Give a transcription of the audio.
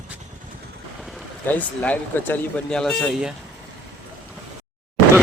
Guys, live કચેરી બન્યાલા છે અહીંયા. તો.